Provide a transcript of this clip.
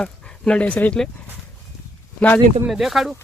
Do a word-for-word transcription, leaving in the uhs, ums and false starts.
નડે છે, એટલે ના જઈને તમને દેખાડું.